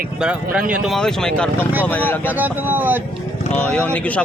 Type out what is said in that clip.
Brand new ito mga guys, may karton po, may lalagyan pa. Tumawad. Oh, yung negotiable.